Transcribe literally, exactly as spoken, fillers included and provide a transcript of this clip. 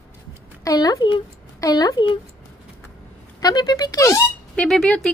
I love you. I love you. Come here, baby kiss. Baby beauty.